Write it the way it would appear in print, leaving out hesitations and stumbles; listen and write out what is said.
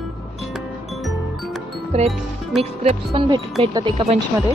Crepes, mix crepes पण भेटतात एका बंचमध्ये.